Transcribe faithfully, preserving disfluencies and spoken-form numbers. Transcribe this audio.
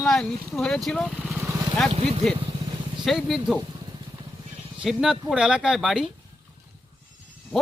মৃত্যু হয়েছিল এক বৃদ্ধের। সেই বৃদ্ধ শিবনাথপুর এলাকায় বাড়ি।